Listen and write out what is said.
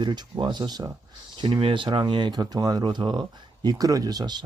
축복하소서. 주님의 사랑의 교통 안으로 더 이끌어 주소서.